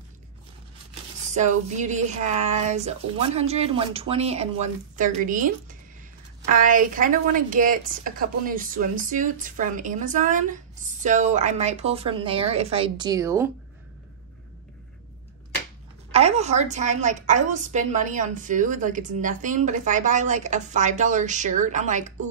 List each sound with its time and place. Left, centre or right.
1.3 s a woman's voice: centre
16.1 s a woman's voice: centre